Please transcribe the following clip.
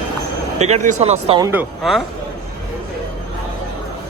Ticket తీసుకొని వస్తా ఉండు. ఆ?